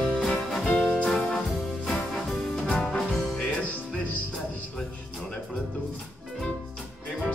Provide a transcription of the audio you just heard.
Jestli se, slečno, nepletu,